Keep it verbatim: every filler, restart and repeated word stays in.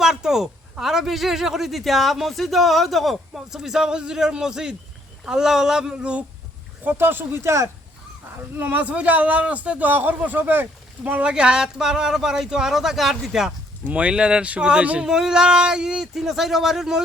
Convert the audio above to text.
বাড়তো, আরো বেশি বেশি করে দিতা। মসজিদ হয় দেখো, সুবিধা হুজুরের মসজিদ, আল্লাহ আল্লাহ লোক কত সুবিধার। আর নমাজ পড়ে আল্লাহর রাস্তায় দোয়া করবো সবে, তোমার লাগে হায়াত বার আরো বাড়াইতো, আরো তা গাড় দিতা। মহিলার সুবিধা হয়েছে। মহিলা এই তিন চার বাড়ির।